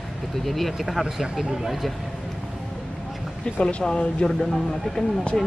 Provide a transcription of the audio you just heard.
Gitu. Jadi ya kita harus yakin dulu aja. Jadi kalau soal Jordan Melati kan masih.